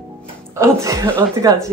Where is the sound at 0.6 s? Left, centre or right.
Centre.